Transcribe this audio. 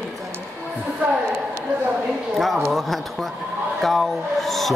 啊无，高雄。